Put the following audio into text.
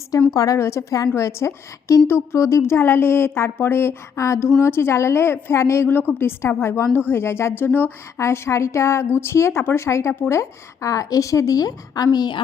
System করা রয়েছে, fan রয়েছে, কিন্তু প্রদীপ জ্বালালে তারপরে ধুনুচি জ্বালালে ফ্যানে এগুলো খুব ডিস্টার্ব হয়, বন্ধ হয়ে যায়। যার জন্য শাড়িটা গুছিয়ে তারপরে শাড়িটা পরে এসে দিয়ে আমি।